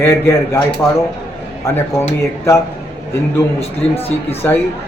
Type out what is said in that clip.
ઘેર ઘેર ગાય પાળો અને કોમી એકતા, હિન્દુ, મુસ્લિમ, શીખ, ઈસાઈ.